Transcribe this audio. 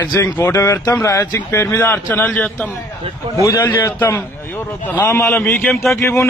Singh photo పెడతాం, రాయసింగ్ పేరు మీద అర్చనలు చేస్తాం, పూజలు చేస్తాం. మళ్ళీ మీకేం తక్లీఫ్?